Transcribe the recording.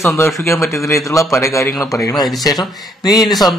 സന്തോഷിക്കാൻ പറ്റുന്ന രീതിയിലുള്ള പല കാര്യങ്ങളും പറയുകയാണ്. അതിനുശേഷം നീ ഇനി